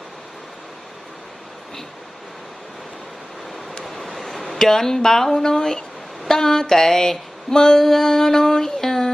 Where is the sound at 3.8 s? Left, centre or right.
Centre.